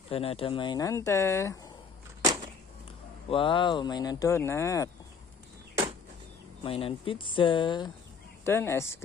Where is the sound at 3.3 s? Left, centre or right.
Centre.